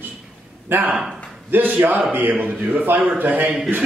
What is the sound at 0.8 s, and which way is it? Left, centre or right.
Speech, centre.